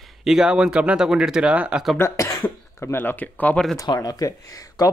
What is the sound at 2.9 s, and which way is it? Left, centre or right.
Speech, left.